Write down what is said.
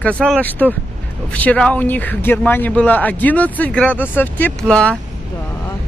Сказала, что вчера у них в Германии было 11 градусов тепла. Да.